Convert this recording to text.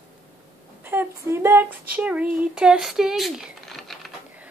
Pepsi Max Cherry testing.